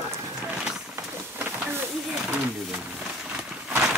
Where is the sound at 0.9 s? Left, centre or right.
Right.